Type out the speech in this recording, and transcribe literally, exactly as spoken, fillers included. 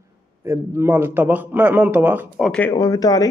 مال الطبخ ما ما انطبخ، okay، وبالتالي.